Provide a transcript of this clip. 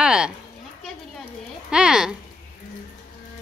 எனக்கே தெரியாது. ஆ.